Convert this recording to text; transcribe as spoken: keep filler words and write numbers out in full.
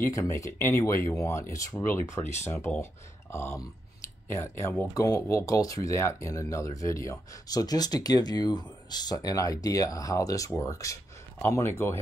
You can make it any way you want. It's really pretty simple. Um, and, and we'll go we'll go through that in another video. So just to give you an idea of how this works, I'm gonna go ahead.